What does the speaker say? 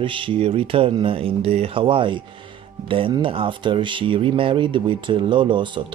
She returned in the Hawaii. Then, after she remarried with Lolo.